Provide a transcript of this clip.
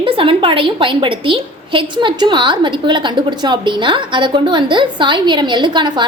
ரெண்டு சமன்பாடையும் பயன்படுத்தி ஹெச் மற்றும் ஆர் மதிப்புகளை கண்டுபிடிச்சோம் அப்படின்னா அதை கொண்டு வந்து சாய் உயரம் எல்லுக்கான.